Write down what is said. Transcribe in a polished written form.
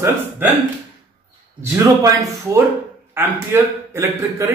Cells, then 0.4 ampere electric current.